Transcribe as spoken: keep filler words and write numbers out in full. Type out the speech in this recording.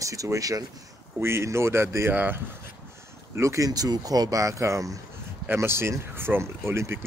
Situation. We know that they are looking to call back um, Emerson from Olympique.